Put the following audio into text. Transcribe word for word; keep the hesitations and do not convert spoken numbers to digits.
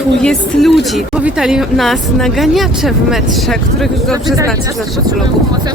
Tu jest ludzi. Powitali nas naganiacze w metrze, których już dobrze znacie z naszych vlogów.